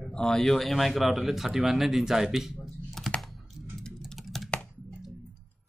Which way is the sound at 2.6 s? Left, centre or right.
Centre.